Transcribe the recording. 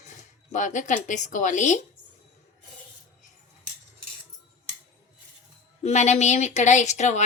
బాగా కలిపేసుకోవాలి. మనం ఏమి ఇక్కడ ఎక్స్ట్రా.